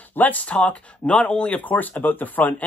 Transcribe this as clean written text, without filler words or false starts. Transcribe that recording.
Let's talk not only, of course, about the front